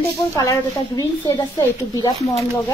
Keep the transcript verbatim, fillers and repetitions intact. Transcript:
টাইপৰ কালাৰত এটা green shed আছে, এইটো বিৰাট মৰম লগা।